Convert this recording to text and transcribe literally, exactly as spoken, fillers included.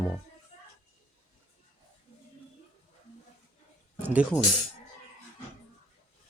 দেখুন।